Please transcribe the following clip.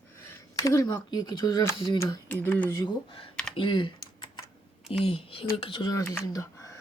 색을 막 이렇게 조절할 수 있습니다. 이 눌러주시고 1, 2 색을 이렇게 조절할 수 있습니다.